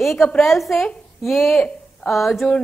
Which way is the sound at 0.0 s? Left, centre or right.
Centre.